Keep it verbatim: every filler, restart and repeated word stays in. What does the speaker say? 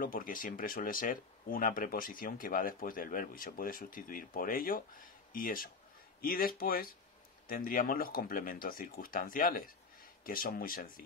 Porque siempre suele ser una preposición que va después del verbo y se puede sustituir por ello y eso. Y después tendríamos los complementos circunstanciales, que son muy sencillos.